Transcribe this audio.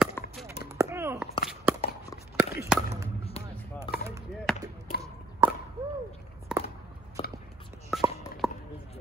Nice.